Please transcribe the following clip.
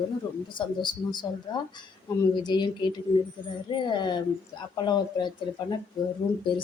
ரொம்ப சந்தோஷமாக சொல்கிறா. நம்ம விஜயும் கேட்டுக்கின்னு இருக்கிறாரு. அப்போல்லாம் ஒரு பிரச்சனை பண்ண ரூம் பெருசு.